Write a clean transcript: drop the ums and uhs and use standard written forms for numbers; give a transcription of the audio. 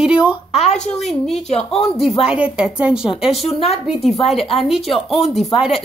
Video, I actually need your own divided attention. It should not be divided. I need your own divided.